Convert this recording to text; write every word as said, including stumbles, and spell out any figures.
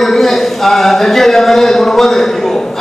ஜட்ஜி ஐயா மாதிரி இது பண்ணும்போது.